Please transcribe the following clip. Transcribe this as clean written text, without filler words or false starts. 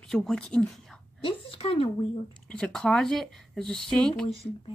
So what's in here? This is kind of weird. There's a closet. There's a sink.